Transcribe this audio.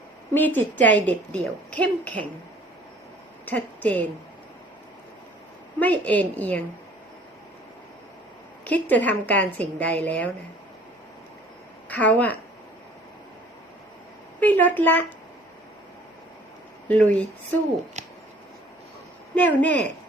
มีจิตใจเด็ดเดี่ยวเข้มแข็ง ชัดเจน ไม่เอนเอียง คิดจะทำการสิ่งใดแล้วนะ เขาอะไม่ลดละ ลุยสู้ แน่วแน่